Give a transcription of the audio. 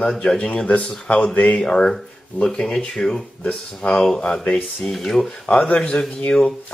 Not judging you. This is how they are looking at you. This is how they see you. Others of you,